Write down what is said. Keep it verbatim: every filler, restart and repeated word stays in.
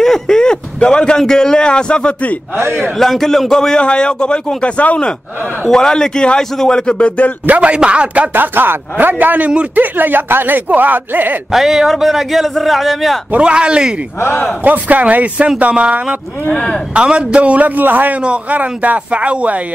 Gabalkan geellee hasafati lankilan gobayo hayo gobaykun kasawna walaalikii haysadu walka bedel. Gabay maxaad ka taqaan? Raggaani murti la yaqaanay ku hadleen. Ayay hor badanaa geela si raacdee miya? War waxaa la yidhi qofkaan haysan damaanad ama dawlad lahayn oo qaran daafaca waaya.